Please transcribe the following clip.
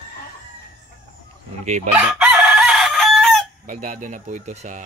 Okay, baldado na po ito sa